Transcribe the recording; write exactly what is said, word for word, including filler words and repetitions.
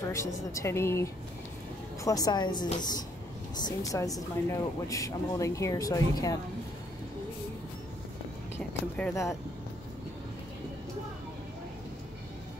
Versus the ten E. Plus size is same size as my Note, which I'm holding here, so you can't can't compare that.